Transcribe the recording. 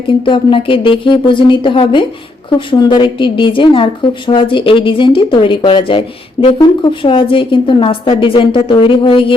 কিন্তু আপনাকে দেখেই বুঝে নিতে হবে। খুব সুন্দর একটি ডিজাইন আর খুব সহজে এই ডিজাইনটি তৈরি করা যায়। দেখুন, খুব সহজেই কিন্তু নাস্তার ডিজাইনটা তৈরি হয়ে গিয়েছে।